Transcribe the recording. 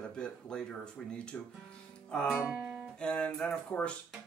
A bit later if we need to. And then, of course,